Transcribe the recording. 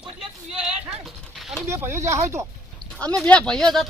અમે બે ભાઈઓ જ્યાં હોય તો. અમે બે ભાઈઓ.